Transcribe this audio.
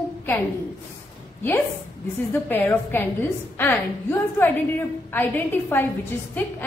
Candles. Yes, this is the pair of candles and you have to identify which is thick.